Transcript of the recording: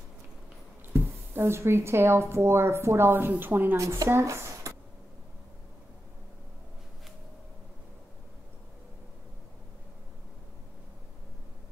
Those retail for $4.29.